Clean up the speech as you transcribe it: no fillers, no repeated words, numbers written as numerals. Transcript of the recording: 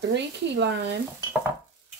3 key lime.